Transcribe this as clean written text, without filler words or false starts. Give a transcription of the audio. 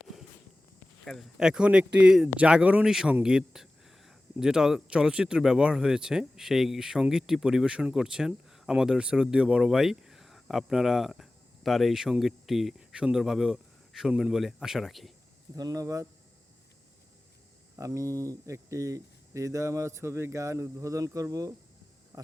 এখন একটি জাগরণী সঙ্গীত, যেটা চলচ্চিত্রে ব্যবহার হয়েছে, সেই সঙ্গীতটি পরিবেশন করছেন আমাদের শ্রদ্ধেয় বড় ভাই। আপনারা তার এই সঙ্গীতটি সুন্দরভাবে শুনবেন বলে আশা রাখি। ধন্যবাদ। আমি একটি হৃদয় আমার ছবির গান উদ্বোধন করব।